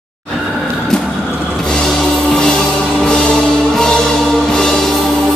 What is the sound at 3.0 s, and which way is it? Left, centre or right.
Music, centre.